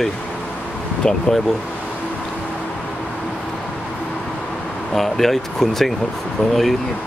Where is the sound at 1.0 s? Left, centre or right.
Left.